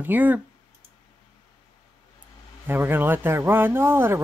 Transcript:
Here. And we're going to let that run. I'll let it